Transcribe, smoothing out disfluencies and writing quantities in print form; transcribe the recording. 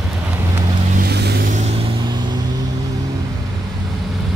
(no speech)